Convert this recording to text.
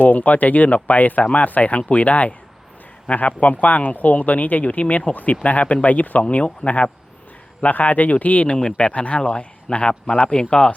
ครงก็จะยื่นออกไปสามารถใส่ถังปุ๋ยได้ นะครับ ความกว้างของโครงตัวนี้จะอยู่ที่1.60 เมตรนะครับ เป็นใบ22 นิ้วนะครับ ราคาจะอยู่ที่ 18,500นะครับ มารับเองก็